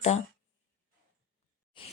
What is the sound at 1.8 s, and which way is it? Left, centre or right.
Speech, left.